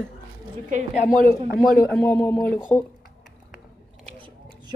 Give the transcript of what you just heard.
Et à moi le croc.